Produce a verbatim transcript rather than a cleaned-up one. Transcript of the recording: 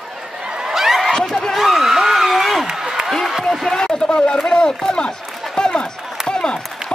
Sensacional, madre mía. Impresionante esto para hablar. Mira, palmas, palmas, palmas.